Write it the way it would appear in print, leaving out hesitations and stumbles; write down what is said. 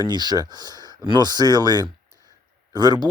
Раніше носили вербу.